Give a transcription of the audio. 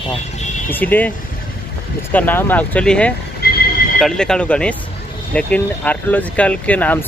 था, इसीलिए उसका नाम एक्चुअली है कड़लेकालू गणेश, लेकिन आर्कियोलॉजिकल के नाम।